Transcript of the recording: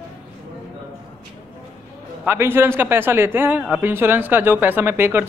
आप इंश्योरेंस का पैसा लेते हैं, आप इंश्योरेंस का जो पैसा मैं पे कर।